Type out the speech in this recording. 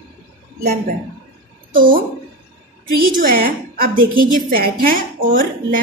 Lamb है। तो tree जो है आप देखें ये फैट है और।